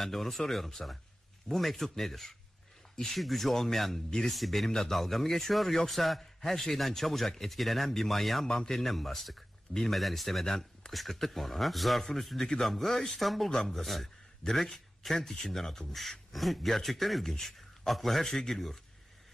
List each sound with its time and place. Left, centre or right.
0.0 s a man's voice: centre
4.6 s a man's voice: centre
8.5 s speech: centre
8.8 s a man's voice: centre